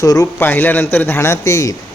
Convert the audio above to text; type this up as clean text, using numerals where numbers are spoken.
स्वरूप पाहिल्यानंतर ध्यानात येईल.